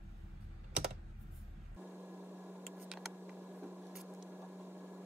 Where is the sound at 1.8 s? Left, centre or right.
Centre.